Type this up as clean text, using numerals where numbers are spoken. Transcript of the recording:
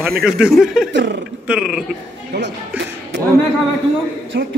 बाहर निकलते हुए। तर। मैं कहाँ बैठूंगा?